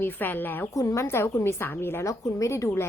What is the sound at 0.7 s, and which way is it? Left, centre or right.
Speech, left.